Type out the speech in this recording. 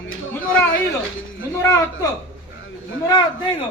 305, 310, 315.